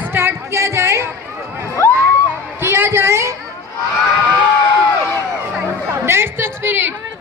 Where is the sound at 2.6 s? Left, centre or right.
Right.